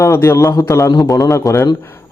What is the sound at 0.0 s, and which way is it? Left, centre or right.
Speech, left.